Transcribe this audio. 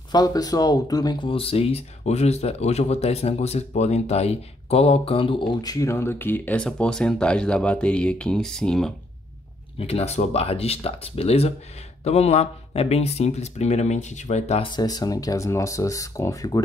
Fala pessoal, tudo bem com vocês? Hoje eu vou estar ensinando que vocês podem estar aí colocando ou tirando aqui essa porcentagem da bateria aqui em cima, aqui na sua barra de status, beleza? Então vamos lá, é bem simples. Primeiramente a gente vai estar acessando aqui as nossas configurações.